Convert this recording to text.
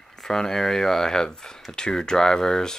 Front area, I have the two drivers.